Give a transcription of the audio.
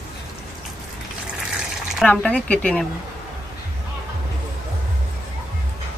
আমটাকে কেটে নেব।